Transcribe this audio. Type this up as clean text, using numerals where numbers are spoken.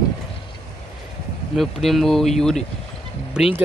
Meu primo Yuri brinca.